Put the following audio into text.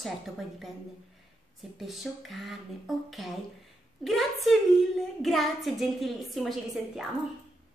Certo, poi dipende se pesce o carne. Ok, grazie mille, grazie, gentilissimo, ci risentiamo.